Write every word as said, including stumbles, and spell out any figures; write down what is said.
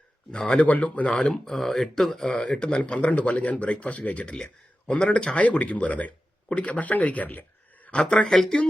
നാല് കൊല്ലം, നാലും ആ, എട്ട് ആ, എട്ട് നാല് പന്ത്രണ്ട് കൊല്ലം ഞാൻ ബ്രേക്ക്ഫാസ്റ്റ് കഴിച്ചിട്ടില്ല. ഒന്നോ രണ്ട് ചായ കുടിക്കും വെറുതെ, കുടിക്കാൻ ഭക്ഷണം കഴിക്കാറില്ല. അത്ര ഹെൽത്തി.